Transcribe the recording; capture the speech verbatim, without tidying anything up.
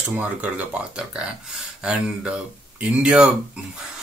கஷ்டமாக இருக்கிறத பார்த்துருக்கேன். And India.